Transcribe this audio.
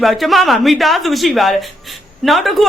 ပါကျမမှာမိသားစုရှိပါတယ်။နောက်တစ်ခု။